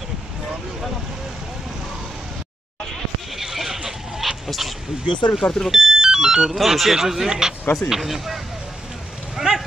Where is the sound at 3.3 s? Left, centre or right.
Centre.